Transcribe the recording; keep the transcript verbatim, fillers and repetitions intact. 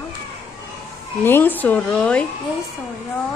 Ning suroy. Ning suroy.